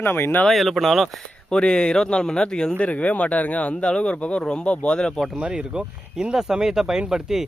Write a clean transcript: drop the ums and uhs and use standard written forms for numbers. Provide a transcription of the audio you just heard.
நம்ம என்னதான் எழுப்பினாலும் ஒரு 24 மணி நேரத்துக்கு எழுந்திருக்கவே மாட்டாருங்க. அந்த அளவுக்கு ஒரு பக்கம் ரொம்ப போதையில் போட்ட மாதிரி இருக்கும். இந்த சமயத்தை பயன்படுத்தி